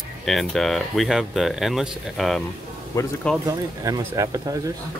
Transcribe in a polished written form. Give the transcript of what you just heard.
And we have the endless, what is it called, Tony? Endless appetizers?